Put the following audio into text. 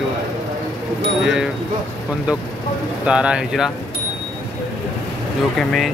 ये फुंदुक तारा हिजरा जो कि मेन।